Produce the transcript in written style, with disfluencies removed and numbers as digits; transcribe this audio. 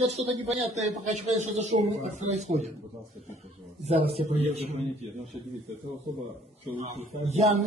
Что-то непонятное, я пока еще, конечно, зашел, как происходит. Будь ласка, підпис. Зараз я Є вже поїду. Поняті. Значить, дивіться, ця особа чоловічої статі. Я не